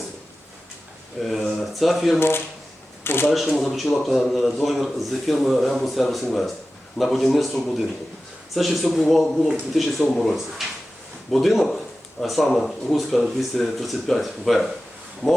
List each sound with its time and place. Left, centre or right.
1.2 s speech: centre
2.1 s speech: left
3.0 s shuffling cards: left
3.2 s a man's voice: centre